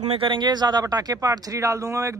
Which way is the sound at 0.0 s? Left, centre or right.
Centre.